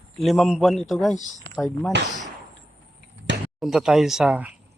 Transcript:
5 buwan ito guys, 5 months. Punta tayo sa